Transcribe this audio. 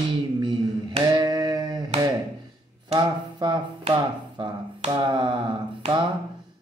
Mi, Ré, Ré, Fá, Fá, Fá, Fá, Fá, Fá.